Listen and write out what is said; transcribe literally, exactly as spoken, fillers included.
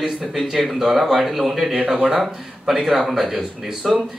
Fill చేయడం ద్వారా వాటిలో ఉండే డేటా కూడా పనికి రాకుండా చేస్తుంది. సో.